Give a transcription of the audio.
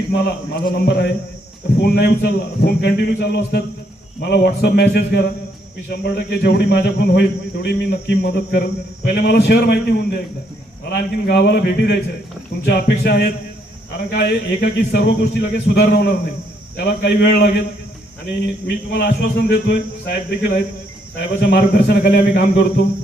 मला माझा नंबर आहे, तर फोन नाही उचलला, फोन कंटिन्यू चालू असतात, मला व्हॉट्सअप मेसेज करा. मी 100% जेवढी माझ्याकडून होईल तेवढी मी नक्की मदत करेल. पहिले मला शहर माहिती होऊन द्या एकदा. मला आणखीन गावाला भेटी द्यायच्या आहेत. तुमच्या अपेक्षा आहेत, कारण काय आहे, एकाकी सर्व गोष्टी लगेच सुधारणा होणार नाही, त्याला काही वेळ लागेल. आणि मी तुम्हाला आश्वासन देतोय, साहेब देखील आहेत, साहेबाच्या मार्गदर्शनाखाली आम्ही काम करतो.